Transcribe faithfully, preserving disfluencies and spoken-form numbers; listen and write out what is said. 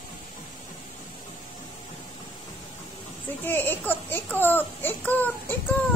Sige, ikot, ikot, ikot, ikot.